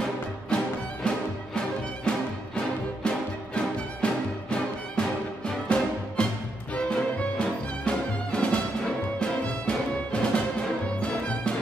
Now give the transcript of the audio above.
(no speech)